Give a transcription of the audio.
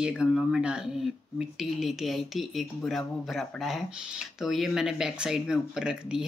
ये गमलों में डाल मिट्टी लेके आई थी, एक बुरा वो भरा पड़ा है, तो ये मैंने बैक साइड में ऊपर रख दी।